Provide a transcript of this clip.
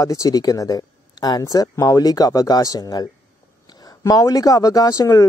പ്രതിപാദിച്ചിരിക്കുന്നത്? Answer മൗലിക അവകാശങ്ങൾ. മൗലിക അവകാശങ്ങൾ.